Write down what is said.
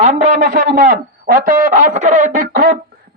আমরা মুসলমান। অতএব আজকের এই বিক্ষোভ।